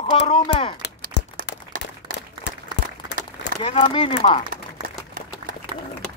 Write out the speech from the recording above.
Προχωρούμε. Και ένα μήνυμα.